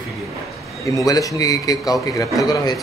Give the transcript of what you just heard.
এই মোবাইলের সঙ্গে কি কাউকে গ্রেপ্তার করা হয়েছে?